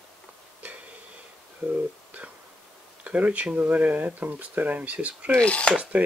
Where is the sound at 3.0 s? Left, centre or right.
Right.